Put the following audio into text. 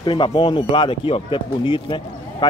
Clima bom, nublado aqui, ó, tempo bonito, né?